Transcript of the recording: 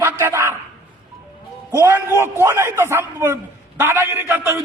पक्केदार. कोण कोण आहे इथं दादागिरी करतो?